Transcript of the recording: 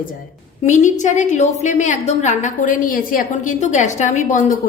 যায়। মিনিট চারেক লো ফ্লেমে একদম রান্না করে নিয়েছি। এখন কিন্তু গ্যাসটা আমি বন্ধ করে।